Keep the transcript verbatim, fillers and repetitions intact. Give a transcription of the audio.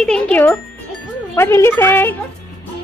Thank you. What will you say?